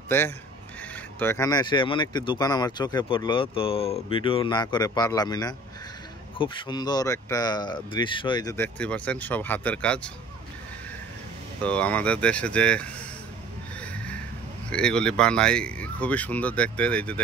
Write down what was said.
তো এখানে এসে এমন একটি দোকান আমার চোখে পড়লো, তো ভিডিও না করে পারলামই না। খুব সুন্দর একটা দৃশ্য, এই যে দেখতেই পাচ্ছেন সব হাতের কাজ। তো আমাদের দেশে যে এগুলি বানাই খুবই সুন্দর দেখতে, এই যে।